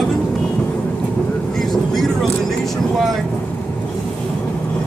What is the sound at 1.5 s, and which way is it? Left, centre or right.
Speech, centre.